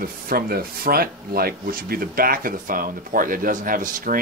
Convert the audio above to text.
From the front, like which would be the back of the phone, the part that doesn't have a screen.